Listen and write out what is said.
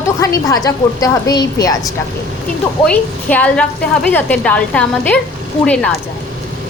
কতখানি ভাজা করতে হবে এই পেঁয়াজটাকে, কিন্তু ওই খেয়াল রাখতে হবে যাতে ডালটা আমাদের পুড়ে না যায়।